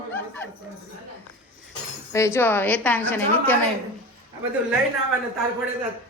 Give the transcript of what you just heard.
ભાઈ જો હેતાંશ અને નિત્યમય. આ બધું લઈને આવવાનું તાર ઘોડે તો.